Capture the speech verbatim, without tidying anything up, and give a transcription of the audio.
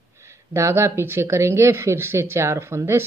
धागा पीछे करेंगे, फिर से चार फंदे।